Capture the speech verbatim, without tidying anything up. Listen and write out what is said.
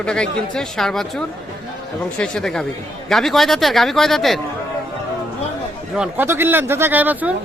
টাকায় কিনছে ষাঁড় বাছুর এবং সেই সাথে গাভী। গাভী কয় দাঁতের? গাভী কয় দাঁতের? জোয়ান। কত কিনলেন চাচা গাই বাছুর?